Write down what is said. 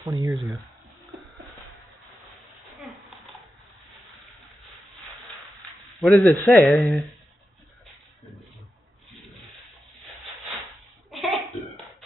20 years ago. What does it say?